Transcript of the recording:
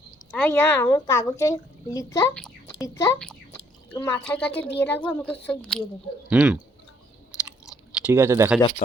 আর না, আমার কাগজে লিখে লিখে মাথার কাছে দিয়ে রাখবো, আমাকে সব দিয়ে দেবো। ঠিক আছে, দেখা যাক।